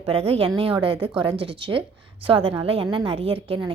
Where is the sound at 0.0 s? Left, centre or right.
Right.